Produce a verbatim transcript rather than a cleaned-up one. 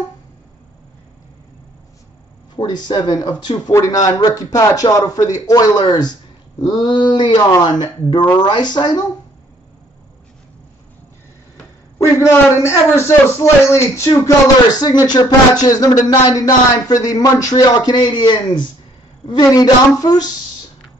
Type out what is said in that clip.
forty-seven of two forty-nine, rookie patch auto for the Oilers, Leon Draisaitl. We've got an ever so slightly two-color signature patches, number to ninety-nine for the Montreal Canadiens, Vinny Damphousse.